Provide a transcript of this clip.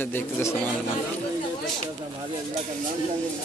देखते थे सामान वामान।